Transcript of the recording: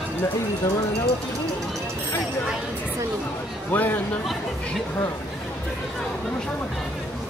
لە ئەی زەمانە ناوەختی بوو؟ بۆیە ها. کرماشان.